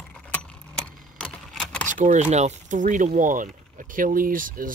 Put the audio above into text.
Score is now 3-1. Achilles is